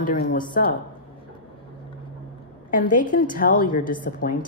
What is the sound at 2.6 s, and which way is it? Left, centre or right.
A woman's voice, left.